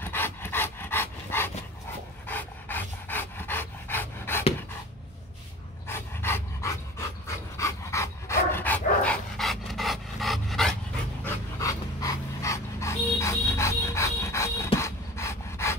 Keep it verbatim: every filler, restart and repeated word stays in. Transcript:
(no speech)